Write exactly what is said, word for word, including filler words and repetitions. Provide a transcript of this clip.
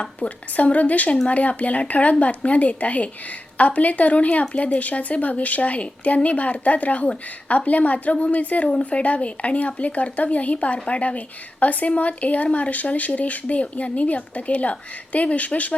नागपूर. समृद्धी शेनमारे आपल्याला ठळक बातम्या देत आहे. आपले तरुण हे आपल्या देशाचे भविष्य आहे. त्यांनी भारतात राहून आपल्या मातृभूमीचे ऋण फेडावे आणि आपले कर्तव्यही पार पाडावे, असे मत एअर मार्शल शिरीष देव यांनी व्यक्त केलं. ते विश्वेश्वर.